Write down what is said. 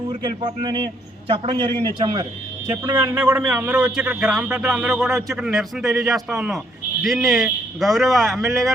ఊరికి వెళ్ళిపోతుందని చెప్పడం జరిగింది. హెచ్ఎం గారు చెప్పిన వెంటనే కూడా మేము అందరూ వచ్చి ఇక్కడ గ్రామ పెద్దలు అందరూ కూడా వచ్చి ఇక్కడ నిరసన తెలియజేస్తా ఉన్నాం. దీన్ని గౌరవ ఎమ్మెల్యే గారు.